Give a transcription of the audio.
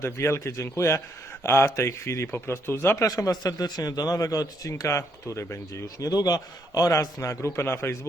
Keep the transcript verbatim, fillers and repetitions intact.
Wielkie dziękuję. A w tej chwili po prostu zapraszam Was serdecznie do nowego odcinka, który będzie już niedługo, oraz na grupę na Facebooku.